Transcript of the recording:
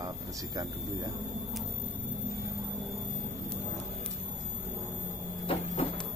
Bersihkan dulu ya.